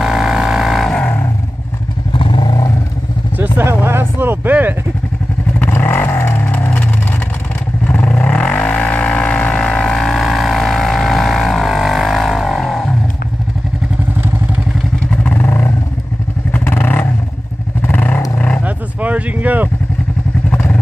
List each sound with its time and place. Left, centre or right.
0.0 s vehicle: centre
3.6 s vehicle: right
4.5 s vehicle: right
5.6 s vehicle: left
7.8 s vehicle: left
9.6 s vehicle: left
9.9 s vehicle: centre
15.3 s vehicle: left
18.6 s vehicle: right